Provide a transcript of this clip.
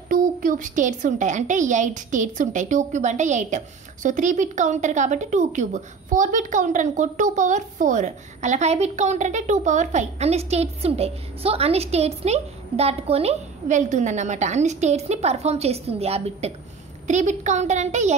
2 cube states ఉంటాయి, అంటే 8 states ఉంటాయి. 2 క్యూబ్ అంటే 8. So 3 bit counter కాబట్టి 2 cube. 4 bit counter అనుకో 2 పవర్ 4. అలా 5 బిట్ కౌంటర్ అంటే 2 పవర్ 5. అన్ని స్టేట్స్ ఉంటాయి. సో అన్ని స్టేట్స్ని దాటుకొని వెళ్తుంది అన్నమాట. అన్ని స్టేట్స్ని పర్ఫామ్ చేస్తుంది ఆ bit. 3 bit counter అంటే